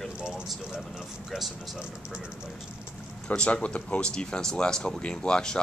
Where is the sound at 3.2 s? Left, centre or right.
Left.